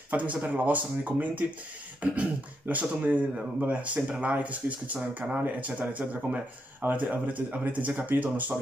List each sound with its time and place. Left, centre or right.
0.1 s speech: right
2.0 s beatboxing: right
2.7 s speech: right